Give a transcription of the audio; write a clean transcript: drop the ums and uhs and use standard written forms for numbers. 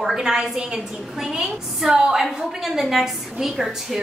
Organizing and deep cleaning. So I'm hoping in the next week or two